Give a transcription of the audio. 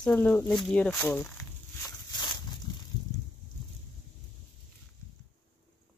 Absolutely beautiful.